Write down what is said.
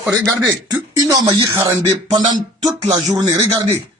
Regardez, i nɔma yi xarande pendant toute la journée. Regardez.